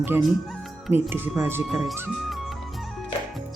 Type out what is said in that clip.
आणि मेथीची भाजी करायची.